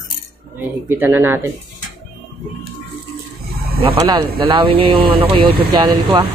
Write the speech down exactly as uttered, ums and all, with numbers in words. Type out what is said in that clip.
Ay, higpitan na natin. Nga pala, dalawin nyo yung ano ko, YouTube channel ko ah.